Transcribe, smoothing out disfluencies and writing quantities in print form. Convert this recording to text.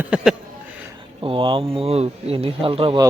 వామ్మో, ఎన్నిసార్లు రా బాబు.